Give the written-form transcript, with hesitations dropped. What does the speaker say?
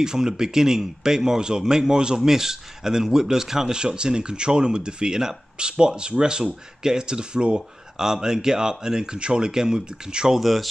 From the beginning, bait Morozov, make Morozov miss, and then whip those counter shots in and control him with the feet. And that spots wrestle, get it to the floor, and then get up and then control again with control the